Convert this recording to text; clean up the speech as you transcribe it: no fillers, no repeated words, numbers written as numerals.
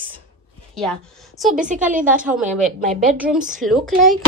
Yeah, so basically that's how my bedrooms look like.